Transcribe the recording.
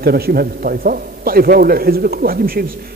ماشي من هذه الطائفة، الطائفة ولا الحزب، كل واحد يمشي.